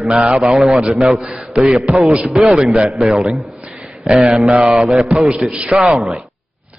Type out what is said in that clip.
And I are the only ones that know they opposed building that building, and they opposed it strongly.